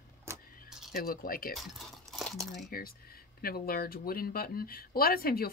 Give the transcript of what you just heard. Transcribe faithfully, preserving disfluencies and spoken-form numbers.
They look like it. All right, here's kind of a large wooden button. A lot of times you'll